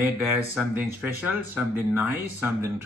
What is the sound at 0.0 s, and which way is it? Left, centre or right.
Speech, centre.